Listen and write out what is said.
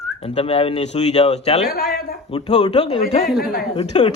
અને તમે આવીને સુઈ જાઓ, ચાલે? ઉઠો ઉઠો કે ઉઠો ઉઠો.